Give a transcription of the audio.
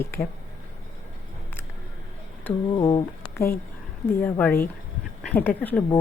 Cap. তো এই দিয়ে আবার এটাকে আসলে।